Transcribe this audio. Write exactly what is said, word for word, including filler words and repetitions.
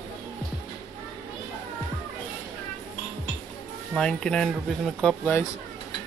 Ninety nine rupees में cup guys.